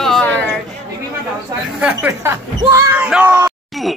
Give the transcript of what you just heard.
What? No!